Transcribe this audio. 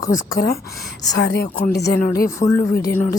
ಗೋಸ್ಕರ ಸಾರಿ ಹಾಕ್ಕೊಂಡಿದ್ದೆ ನೋಡಿ. Full video ನೋಡಿ.